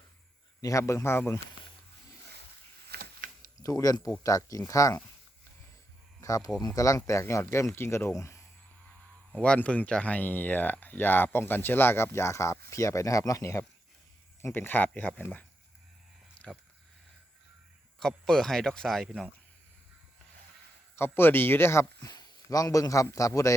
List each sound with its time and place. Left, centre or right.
0.6 s speech: left
3.6 s speech: left
6.1 s speech: left
9.3 s speech: centre; by 13.7 s left
14.5 s speech: left
18.0 s speech: centre
20.9 s speech: left
22.0 s a sound: left
22.4 s speech: left